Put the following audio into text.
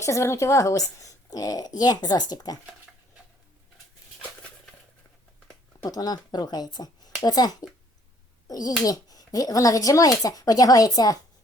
Якщо звернути увагу, ось є застібка. От вона рухається. І оце вона віджимається, одягається.